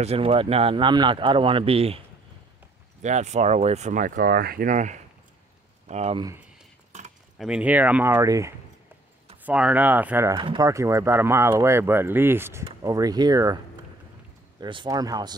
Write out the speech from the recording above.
And whatnot, and I don't want to be that far away from my car, you know. I mean, here I'm already far enough at a parking way about a mile away, but at least over here there's farmhouses.